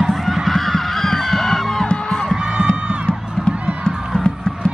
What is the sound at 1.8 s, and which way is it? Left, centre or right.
Music, left.